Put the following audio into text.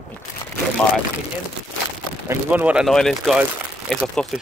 In my opinion. And you wonder what annoying is, guys, it's a sausage.